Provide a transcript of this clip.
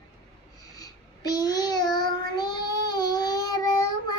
Pionir.